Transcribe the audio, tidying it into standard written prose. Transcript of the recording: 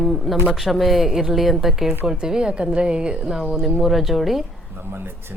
ನಮ್ಮ ಕ್ಷಮೆ ಇರಲಿ ಅಂತ ಕೇಳ್ಕೊಳ್ತೀವಿ. ಯಾಕಂದರೆ ನಾವು ನಿಮ್ಮೂರ ಜೋಡಿ ನಮ್ಮ ನೆಚ್ಚಿನ.